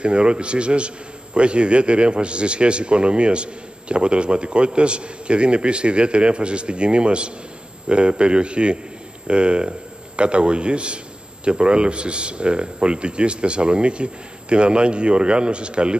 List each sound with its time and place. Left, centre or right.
0.0 s a man's voice: right